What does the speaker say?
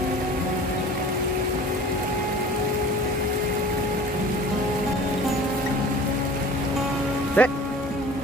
Sit.